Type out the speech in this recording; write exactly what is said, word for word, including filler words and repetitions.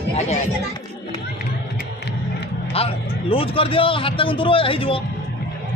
ଆଜ୍ଞା ଆଜ୍ଞା। ଲୁଜ୍ କରିଦିଅ, ହାତ ଗୁନ୍ତୁରୁ ହେଇଯିବ।